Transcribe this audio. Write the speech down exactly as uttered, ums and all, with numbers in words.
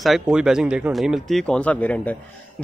कोई बैजिंग देखने को नहीं मिलती, कौन सा वेरिएंट है।